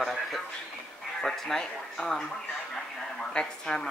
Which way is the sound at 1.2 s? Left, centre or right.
Centre.